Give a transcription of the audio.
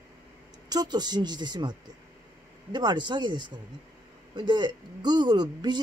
ちょっと信じてしまって。でもあれ詐欺ですからね。で、Google ビジ